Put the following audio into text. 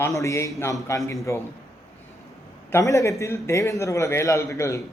காணொலியை நாம் காண்கின்றோம். தமிழகத்தில் தேவேந்திரகுல வேளாளர்கள்.